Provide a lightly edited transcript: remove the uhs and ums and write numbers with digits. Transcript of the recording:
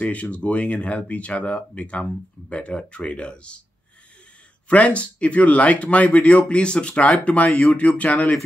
Going and help each other become better traders. Friends, if you liked my video, please subscribe to my YouTube channel. If